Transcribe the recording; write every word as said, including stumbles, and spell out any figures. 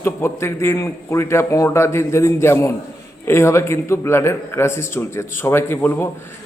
তো প্রত্যেক দিন কুড়িটা পনেরোটা দিন যেদিন যেমন এইভাবে কিন্তু ব্লাডের ক্রাইসিস চলছে। সবাইকে বলবো।